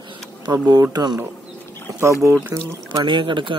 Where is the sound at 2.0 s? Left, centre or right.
Right.